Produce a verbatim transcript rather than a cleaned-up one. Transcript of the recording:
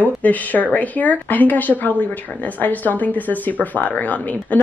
This shirt right here, I think I should probably return this. I just don't think this is super flattering on me.